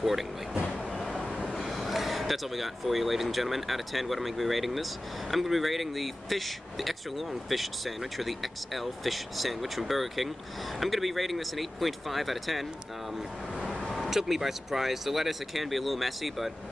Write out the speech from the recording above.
Accordingly. That's all we got for you, ladies and gentlemen. Out of 10, what am I going to be rating this? I'm going to be rating the extra long fish sandwich, or the XL fish sandwich from Burger King. I'm going to be rating this an 8.5 out of 10. Took me by surprise. The lettuce, it can be a little messy, but